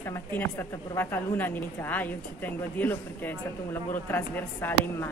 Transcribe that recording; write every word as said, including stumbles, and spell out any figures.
Stamattina è stata approvata all'unanimità, io ci tengo a dirlo perché è stato un lavoro trasversale immagino.